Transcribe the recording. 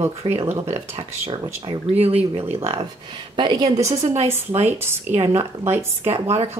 Will create a little bit of texture, which I really, really love. But again, this is a nice light, you know, not light watercolor.